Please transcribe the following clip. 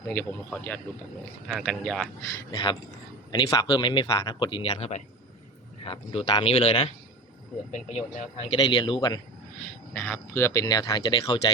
เดี๋ยวผมขออนุญาตดูแป๊บนึง15 กันยานะครับ อันนี้ฝากเพิ่มไหมไม่ฝากนะกดยืนยันเข้าไป นะครับ ดูตามนี้ไปเลยนะเพื่อเป็นประโยชน์แนวทางจะได้เรียนรู้กัน นะครับ เพื่อเป็นแนวทางจะได้เข้าใจ